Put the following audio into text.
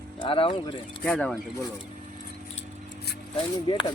તારા શું કરે? ક્યાં જવાનું છે બોલો? કઈ નહીં, બેઠા.